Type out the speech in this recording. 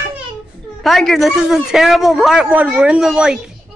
Tiger, this is a terrible part one. We're in the like.